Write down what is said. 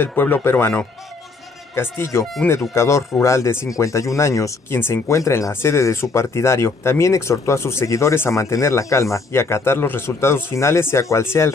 Del pueblo peruano. Castillo, un educador rural de 51 años, quien se encuentra en la sede de su partidario, también exhortó a sus seguidores a mantener la calma y acatar los resultados finales, sea cual sea el